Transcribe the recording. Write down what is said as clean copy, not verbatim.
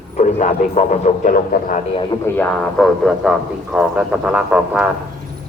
ผู้โดยสารมีความประสงค์จะลงสถานีอยุธยาโปรดตรวจสอบสิ่งของและสัมภาระของท่าน